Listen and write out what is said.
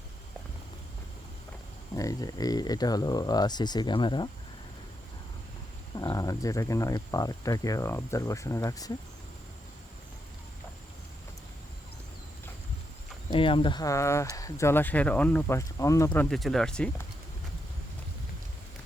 এই যে এটা হলো সিসি ক্যামেরা, যেটা কিনা এই পার্কটাকে অবজারভেশনে রাখছে। এই আমরা জলাশয়ের অন্য প্রান্তে চলে আসছি।